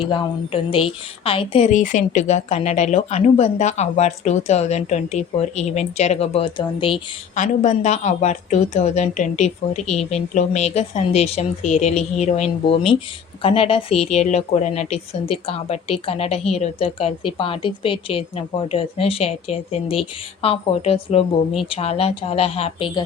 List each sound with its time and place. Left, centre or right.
0.0 s a woman's voice: left